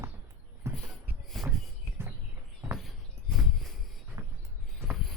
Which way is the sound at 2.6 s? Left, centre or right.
Right.